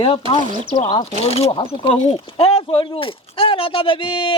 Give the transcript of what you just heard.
એ પણ હું તો આ સોર્યું હાચું કહું. એ સોર્યું, એ રાધા બેબી.